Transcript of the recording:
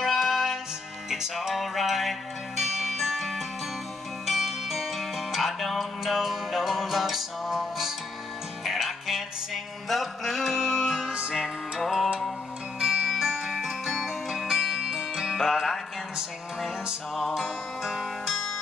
Eyes, it's alright. I don't know no love songs, and I can't sing the blues anymore. But I can sing this song.